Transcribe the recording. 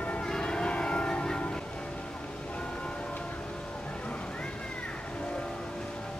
(no speech)